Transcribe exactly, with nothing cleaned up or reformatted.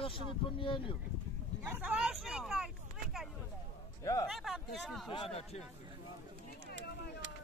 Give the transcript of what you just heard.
Ja sam i promijenio. Ja sam slikaj, slikaj ljude. Ja? Trebam ti. Ja na čim?